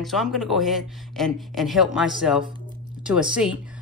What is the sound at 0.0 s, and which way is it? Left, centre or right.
A woman's voice, centre.